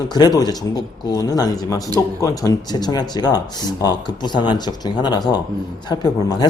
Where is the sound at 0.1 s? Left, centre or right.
Centre.